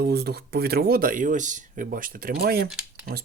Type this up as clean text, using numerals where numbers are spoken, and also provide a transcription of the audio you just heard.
Повітровода, і ось, ви бачите, тримає. Ось.